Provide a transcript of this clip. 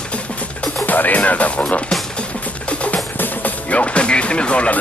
Parayı nereden buldun? Yoksa birisi mi zorladı?